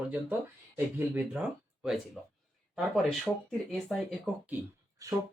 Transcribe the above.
পর্যন্ত এই ভিল বিদ্রোহ হয়েছিল। তারপরে শক্তির এসআই একক কি?